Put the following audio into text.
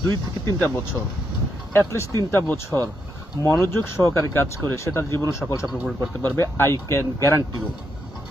2 থেকে 3টা বছর, অ্যাটলিস্ট 3টা বছর মনোযোগ সহকারে কাজ করে সে তার জীবনের সকল স্বপ্ন পূরণ করতে পারবে। I can guarantee you.